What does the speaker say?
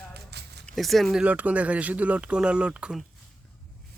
দেখছেন লটকন দেখা যায়, শুধু লটকন আর লটকন।